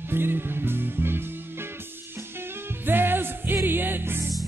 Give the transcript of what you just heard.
There's idiots.